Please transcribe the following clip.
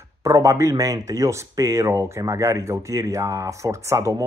Probabilmente io spero che magari Gautieri ha forzato